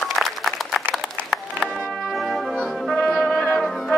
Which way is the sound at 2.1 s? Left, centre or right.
Centre.